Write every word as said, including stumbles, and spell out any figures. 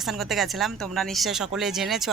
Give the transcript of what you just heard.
স্নান করতে গেছিলাম, তোমরা নিশ্চয়ই সকলে জেনেছো।